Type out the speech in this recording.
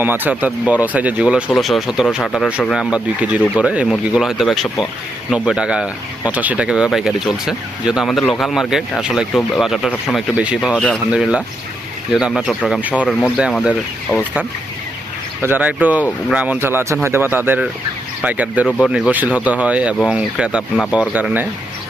আছে, অর্থাৎ বড় সাইজের যেগুলো 1600, 1700, 1800 গ্রাম বা 2 কেজির উপরে, এই মুরগিগুলো হয়তো 190 টাকা, 85 টাকা এভাবে পাইকারি চলছে। যেহেতু আমাদের লোকাল মার্কেট, আসলে একটু বাজারটা সবসময় একটু বেশি পাওয়া যায় আলহামদুলিল্লাহ, যেহেতু আমরা চট্টগ্রাম শহরের মধ্যে আমাদের অবস্থান। তো যারা একটু গ্রাম অঞ্চলে আছেন হয়তো বা তাদের পাইকারদের উপর নির্ভরশীল হতে হয় এবং ক্রেতা না পাওয়ার কারণে।